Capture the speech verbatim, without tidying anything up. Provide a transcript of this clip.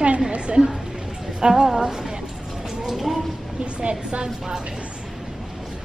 Trying to listen. Oh. Yeah. He said sunflowers.